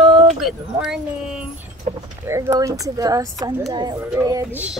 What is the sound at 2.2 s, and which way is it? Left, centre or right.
Speech, centre.